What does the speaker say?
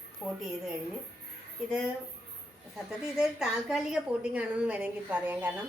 Pot ചെയ്ത് കഴിഞ്ഞ് ഇത് സത്യത്തിൽ ഇതൊരു താൽക്കാലിക പോട്ടിംഗ് ആണെന്ന് വേണമെങ്കിൽ പറയാം. കാരണം